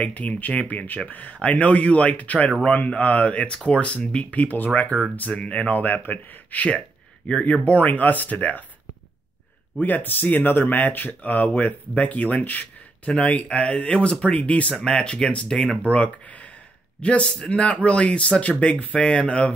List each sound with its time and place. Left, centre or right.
0.0 s speech: left
9.8 s speech: left; by 15.8 s centre
15.8 s speech: left